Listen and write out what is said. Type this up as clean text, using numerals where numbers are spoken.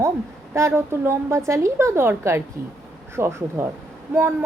তার অত লম্বা চালেই বা দরকার কি? শশধর মন।